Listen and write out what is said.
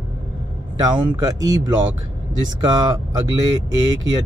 town का E block, जिसका अगले 1 या